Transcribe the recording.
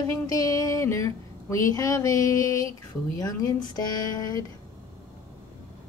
Dinner, we have egg foo young instead.